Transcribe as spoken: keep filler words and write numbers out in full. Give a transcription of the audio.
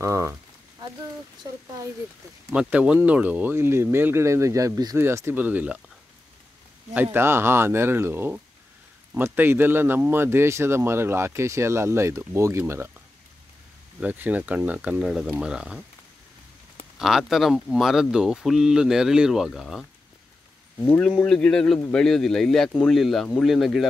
ಹಾಂ, ಅದು ಸ್ವಲ್ಪ ಇದಿರ್ತದೆ. ಮತ್ತು ಒಂದು ನೋಡು, ಇಲ್ಲಿ ಮೇಲ್ಗಡೆಯಿಂದ ಜಾ ಬಿಸಿಲು ಜಾಸ್ತಿ ಬರೋದಿಲ್ಲ, ಆಯಿತಾ? ಹಾಂ, ನೆರಳು. ಮತ್ತು ಇದೆಲ್ಲ ನಮ್ಮ ದೇಶದ ಮರಗಳು, ಆಕೇಶಿಯ ಎಲ್ಲ ಅಲ್ಲ, ಇದು ಬೋಗಿ ಮರ, ದಕ್ಷಿಣ ಕನ್ನ ಕನ್ನಡದ ಮರ. ಆ ಥರ ಮರದ್ದು ಫುಲ್ಲು ನೆರಳಿರುವಾಗ ಮುಳ್ಳು ಮುಳ್ಳು ಗಿಡಗಳು ಬೆಳೆಯೋದಿಲ್ಲ. ಇಲ್ಲಿ ಯಾಕೆ ಮುಳ್ಳಿಲ್ಲ? ಮುಳ್ಳಿನ ಗಿಡ.